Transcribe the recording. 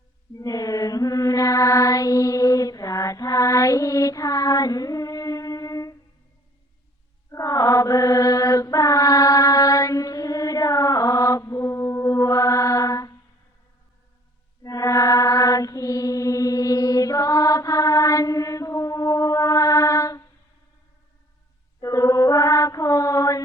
หนึ่งใน พระทัยท่าน ก็เบิกบานคือดอกบัว ราคีบ่พันพัว ตัวคน